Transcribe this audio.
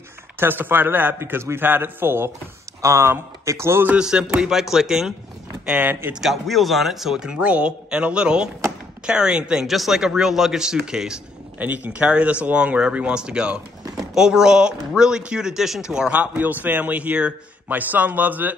Testify to that because we've had it full. It closes simply by clicking, and it's got wheels on it so it can roll, and a little carrying thing, just like a real luggage suitcase. And you can carry this along wherever he wants to go. Overall, really cute addition to our Hot Wheels family here. My son loves it.